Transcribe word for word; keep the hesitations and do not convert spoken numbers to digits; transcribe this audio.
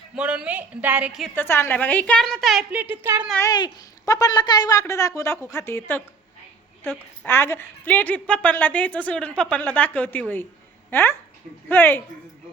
म्हणून मी डायरेक्ट इथंच आणलाय. बघा, ही काढणं आहे, प्लेटीत काढणं आहे. पप्पांना काय वाकडं दाखवू दाखवू खाते. तक तक आग प्लेटीत पप्पांना द्यायचं सोडून पप्पांना दाखवती वय. हा होय.